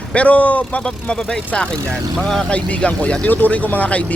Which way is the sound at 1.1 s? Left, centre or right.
Centre.